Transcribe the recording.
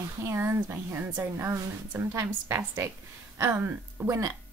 My hands are numb and sometimes spastic. When